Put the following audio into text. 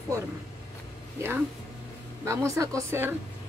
Forma, ¿ya? Vamos a coser.